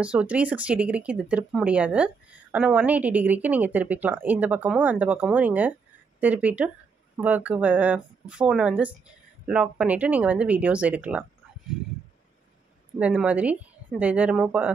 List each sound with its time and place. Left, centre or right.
0.0 s speech: centre
13.0 s speech: centre